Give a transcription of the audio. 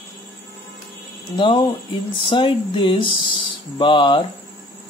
Now inside this bar,